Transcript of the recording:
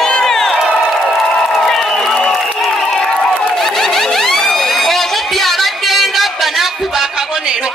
Omubbi abadde ng'abba n'akuba akabonero.